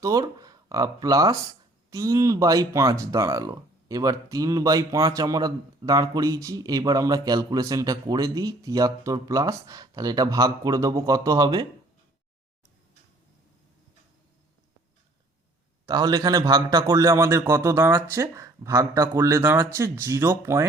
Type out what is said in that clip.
Plus 3/5 দাঁড়ালো। এবার 3/5 আমরা দাঁড় করিয়েছি। এইবার আমরা ক্যালকুলেশনটা করে দিই, 73 প্লাস, তাহলে এটা ভাগ করে দেবো, কত হবে? তাহলে এখানে ভাগটা করলে আমাদের কত দাঁড়াচ্ছে? ভাগটা করলে দাঁড়াচ্ছে 0.